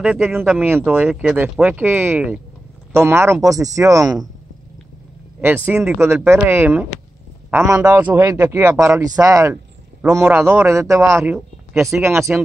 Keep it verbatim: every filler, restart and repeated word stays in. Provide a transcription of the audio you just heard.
De este ayuntamiento es que después que tomaron posición el síndico del P R M ha mandado a su gente aquí a paralizar los moradores de este barrio que sigan haciendo.